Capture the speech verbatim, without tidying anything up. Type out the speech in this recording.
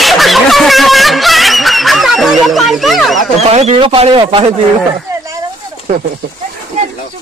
पानी पिएगा, पानी पानी पिएगा।